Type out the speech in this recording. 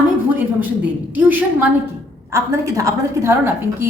আমি ভুল ইনফরমেশন দিইনি। টিউশন মানে কি? আপনাদের কি ধারণা পিঙ্কি?